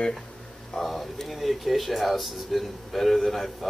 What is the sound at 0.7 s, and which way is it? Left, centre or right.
Speech, centre.